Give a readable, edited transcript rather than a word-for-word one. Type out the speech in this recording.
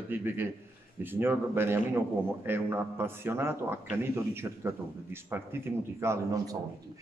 Dirvi che il signor Beniamino Cuomo è un appassionato, accanito ricercatore di spartiti musicali non soliti.